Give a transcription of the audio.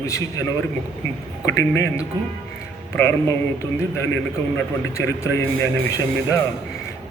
జనవరి 1నే ఎందుకు ప్రారంభమవుతుంది, దాని వెనుక ఉన్నటువంటి చరిత్ర ఏంది అనే విషయం మీద.